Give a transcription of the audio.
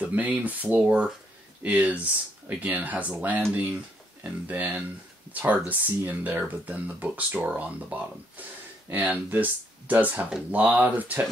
The main floor is, again, has a landing, and then it's hard to see in there, but then the bookstore on the bottom. And this does have a lot of